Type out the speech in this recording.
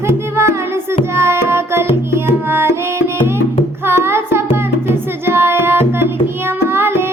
دیوان سجایا کلغیاں والے نے، خالصہ پنتھ سجایا کلغیاں والے۔